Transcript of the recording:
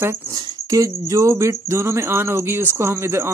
है कि जो बिट दोनों में ऑन होगी उसको हम इधर।